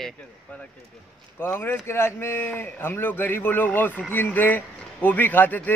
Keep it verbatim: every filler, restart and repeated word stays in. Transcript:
कांग्रेस के राज में हम लोग गरीबों लोग बहुत सुखी थे, वो भी खाते थे।